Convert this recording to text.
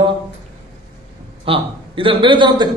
हाँ, इधर मेरे तरफ देखो।